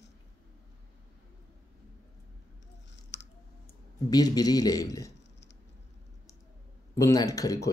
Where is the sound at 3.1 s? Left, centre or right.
Left.